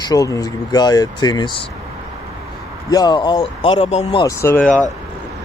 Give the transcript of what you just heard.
Olduğunuz gibi gayet temiz. Ya arabam varsa veya